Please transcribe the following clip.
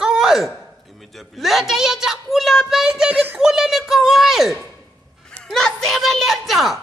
Kohoe. Leta hiyo chakula hapa nje nikule nikohoe. Nasema leta.